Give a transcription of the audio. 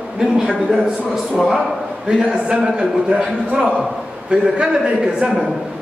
من محددات السرعة هي الزمن المتاح للقراءة. فإذا كان لديك زمن.